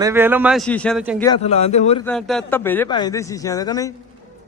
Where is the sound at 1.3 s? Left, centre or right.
Centre.